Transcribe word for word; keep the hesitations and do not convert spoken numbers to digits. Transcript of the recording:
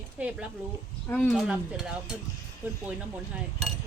เทพรับรู้ อืม เรารับเสร็จแล้วเพิ่นเพิ่นโปรยน้ำมนต์ให้